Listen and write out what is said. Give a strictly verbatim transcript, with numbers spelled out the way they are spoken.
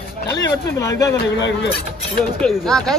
தலையை வெட்டணும், அதுதான் இவ்வளோ இவ்வளோ இவ்வளோ ரிஸ்க் எடுக்குது. நான் கை.